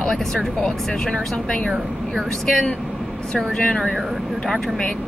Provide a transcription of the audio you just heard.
Like a surgical excision or something, your skin surgeon or your doctor may